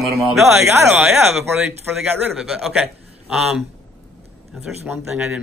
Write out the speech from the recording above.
No, I got them all. Yeah, before they got rid of it. But okay. If there's one thing I didn't.